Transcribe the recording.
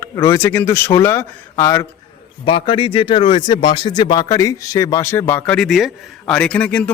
রয়েছে কিন্তু শোলা আর বাকারি যেটা রয়েছে, বাঁশের যে বাকারি, সে বাঁশের বাকারি দিয়ে। আর এখানে কিন্তু